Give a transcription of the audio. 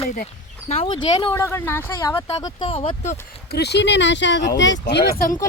ಇದೆ. ನಾವು ಜೇನು ಹುಳುಗಳ ನಾಶ ಯಾವತ್ತಾಗುತ್ತೋ ಅವತ್ತು ಕೃಷಿನೇ ನಾಶ ಆಗುತ್ತೆ, ಜೀವ ಸಂಕುಲ.